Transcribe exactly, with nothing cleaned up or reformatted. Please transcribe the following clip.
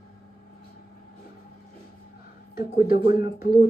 Такой довольно плотный.